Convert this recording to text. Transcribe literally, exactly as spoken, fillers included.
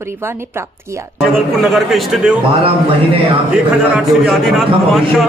परिवार ने प्राप्त किया। जबलपुर नगर के इष्ट देव बारह महीने एक हजार आठ श्री आदिनाथ भगवान का।